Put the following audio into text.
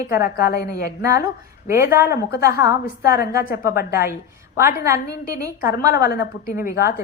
రకాలైన యజ్ఞాలు వేదాల ముఖతః విస్తారంగా చెప్పబడ్డాయి. వాటిని అన్నింటినీ కర్మల వలన పుట్టినవిగా.